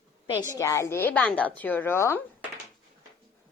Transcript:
5 geldi. Ben de atıyorum.